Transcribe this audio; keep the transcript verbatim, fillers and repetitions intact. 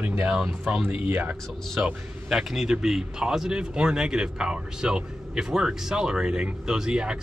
Down from the e-axles. So that can either be positive or negative power. So if we're accelerating, those e-axles